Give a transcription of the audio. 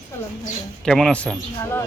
সালাম ভাইয়া। কেমন আছেন? ভালো।